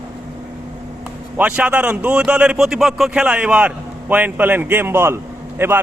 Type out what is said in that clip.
অসাধারণ দুই দলের প্রতিপক্ষ খেলা। এবার পয়েন্ট পেলেন গেম বল। এবার।